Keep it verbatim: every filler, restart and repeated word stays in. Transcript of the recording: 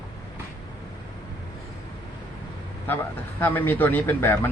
ถ้าถ้าไม่มีตัวนี้เป็นแบบมัน